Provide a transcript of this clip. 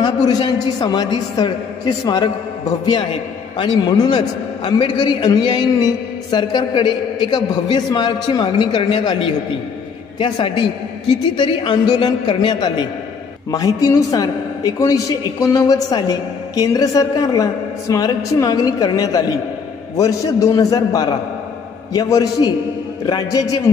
महापुरुषांची समाधीस्थळचे स्मारक भव्य आहेत आणि म्हणूनच आंबेडकरी अनुयायींनी सरकारकडे एका भव्य स्मारकची मागणी करण्यात आली होती. त्यासाठी कितीतरी आंदोलन करण्यात आले. माहितीनुसार 1989 साली केंद्र सरकारला स्मारकची मागणी करण्यात आली. वर्ष 2012 या वर्षी राज्याचे.